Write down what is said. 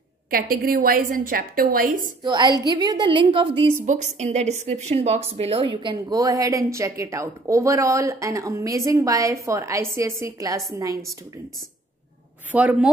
category wise and chapter wise. So I'll give you the link of these books in the description box below. You can go ahead and check it out. Overall, an amazing buy for ICSE class 9 students. For more